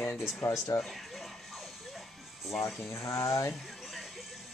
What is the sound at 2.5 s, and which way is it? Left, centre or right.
Speech, left.